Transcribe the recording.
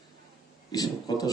এসব কথা।